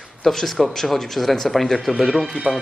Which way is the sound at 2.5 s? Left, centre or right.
Right.